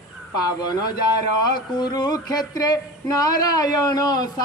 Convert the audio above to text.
ପାବନ ଯାର କୁରୁକ୍ଷେତ୍ରେ ନାରାୟଣ।